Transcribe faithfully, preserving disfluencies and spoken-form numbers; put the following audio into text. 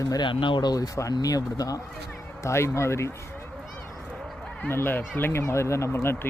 அது மாதிரி அண்ணாவோட ஒய்ஃப் அண்ணியும் அப்படி தான், தாய் மாதிரி, நல்ல பிள்ளைங்க மாதிரி தான் நம்மளாம் ட்ரீட்.